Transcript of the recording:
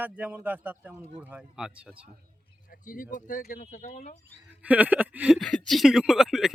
যেমন গাছ তার তেমন গুড় হয়। আচ্ছা আচ্ছা। চিনি কোথা কেন সেটা বলো। চিনি কোথা থেকে?